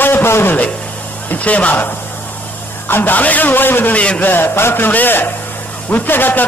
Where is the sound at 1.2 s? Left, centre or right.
Left.